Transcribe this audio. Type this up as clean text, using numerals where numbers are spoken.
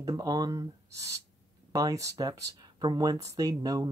Them on by steps from whence they know.